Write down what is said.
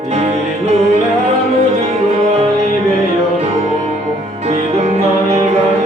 이 눈에 아무 증거 아니 되어도 믿음만을.